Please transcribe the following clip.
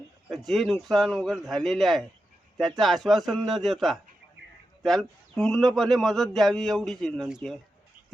जे नुकसान वगैरे झालेले आहे त्याचं आश्वासन न देता त्याला पूर्णपणे मदत द्यावी एवढीच विनंती आहे.